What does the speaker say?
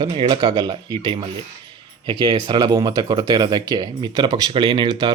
ಹೇಳೋಕ್ಕಾಗಲ್ಲ ಈ ಟೈಮಲ್ಲಿ. ಯಾಕೆ ಸರಳ ಬಹುಮತ ಕೊರತೆ ಇರೋದಕ್ಕೆ ಮಿತ್ರ ಪಕ್ಷಗಳು ಏನು ಹೇಳ್ತಾರೋ.